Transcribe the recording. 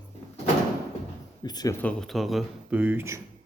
3 yataq otağı böyük.